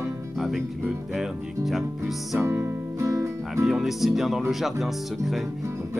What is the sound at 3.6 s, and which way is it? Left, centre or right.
Music, centre.